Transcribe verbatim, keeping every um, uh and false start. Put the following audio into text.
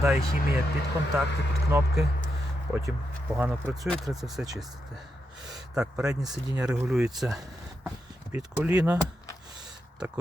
Хімія під контакти, під кнопки. Потім погано працює, треба це все чистити. Так, переднє сидіння регулюється під коліно. Також.